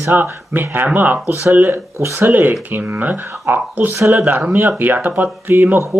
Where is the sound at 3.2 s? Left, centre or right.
Right.